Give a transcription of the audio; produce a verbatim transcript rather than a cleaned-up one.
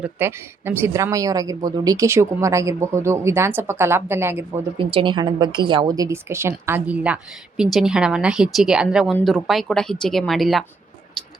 ಇರುತ್ತೆ. ನಮ್ಮ ಸಿದ್ದರಾಮಯ್ಯವರಾಗಿರ್ಬೋದು, D K Shivakumar ಆಗಿರಬಹುದು, ವಿಧಾನಸಭಾ ಕಲಾಪದಲ್ಲೇ ಆಗಿರ್ಬೋದು, ಪಿಂಚಣಿ ಹಣದ ಬಗ್ಗೆ ಯಾವುದೇ ಡಿಸ್ಕಷನ್ ಆಗಿಲ್ಲ. ಪಿಂಚಣಿ ಹಣವನ್ನು ಹೆಚ್ಚಿಗೆ ಅಂದರೆ ಒಂದು ರೂಪಾಯಿ ಕೂಡ ಹೆಚ್ಚಿಗೆ ಮಾಡಿಲ್ಲ.